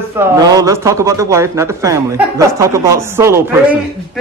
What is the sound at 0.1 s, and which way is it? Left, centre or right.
A man's voice, centre.